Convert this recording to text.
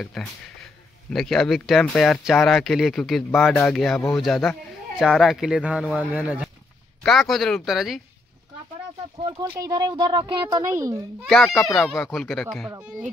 सकते हैं। देखिए अभी के टाइम पे यार चारा के लिए, क्योंकि बाढ़ आ गया बहुत ज़्यादा, चारा के लिए धान वान जो है ना। क्या खोज रहे रूपतारा जी? कपड़ा सब खोल खोल के इधर उधर रखे हैं तो नहीं। क्या कपड़ा उपड़ा खोल के रखे हैं?